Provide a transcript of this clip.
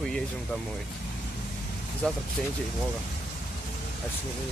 Едем домой. Завтра последний день влога. А сегодня.